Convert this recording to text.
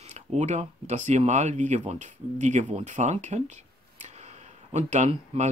Oder dass ihr mal wie gewohnt fahren könnt und dann mal